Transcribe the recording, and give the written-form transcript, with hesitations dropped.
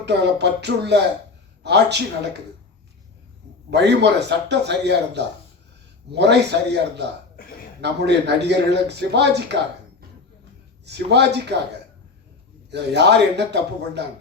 பற்றுள்ள ஆட்சி நடக்குது. வழிமுறை சட்டம் சரியா இருந்தா, முறை சரியா இருந்தா, நம்முடைய நடிகர்களுக்கு சிவாஜிக்காக இதை யார் என்ன தப்பு பண்ணாங்க.